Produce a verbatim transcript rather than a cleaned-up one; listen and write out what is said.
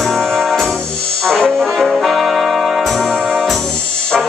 (no speech)